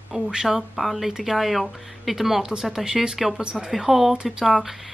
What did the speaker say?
Och köpa lite grejer, lite mat och sätta i kylskåpet så att vi har typ så här.